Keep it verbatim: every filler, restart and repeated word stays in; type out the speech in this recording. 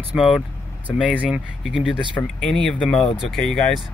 Mode. It's amazing. You can do this from any of the modes, okay, you guys?